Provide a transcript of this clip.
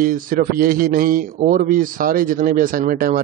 सिर्फ ये ही नहीं, और भी सारे जितने भी असाइनमेंट हैं हमारे।